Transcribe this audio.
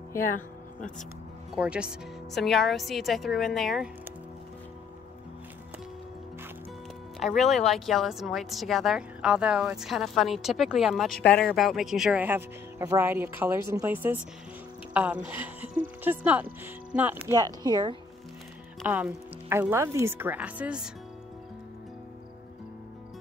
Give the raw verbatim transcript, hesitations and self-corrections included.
Yeah, that's gorgeous. Some yarrow seeds I threw in there. I really like yellows and whites together, although it's kind of funny. Typically, I'm much better about making sure I have a variety of colors in places. Um, just not, not yet here. Um, I love these grasses.